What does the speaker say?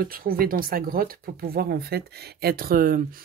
Retrouver dans sa grotte pour pouvoir en fait être.